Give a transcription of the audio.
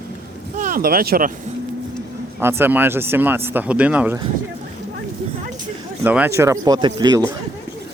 А до вечора. А це майже 17 година вже. До вечора потепліло.